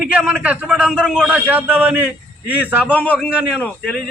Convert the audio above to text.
మన కష్టపడి అందరం కూడా చేద్దామని ఈ సభాముఖంగా నేను.